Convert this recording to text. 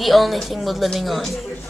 The only thing we're living on.